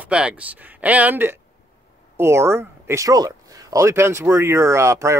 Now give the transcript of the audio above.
Bags and or a stroller. All depends where your priorities.